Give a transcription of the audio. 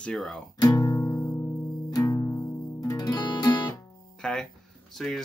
0. Okay, so you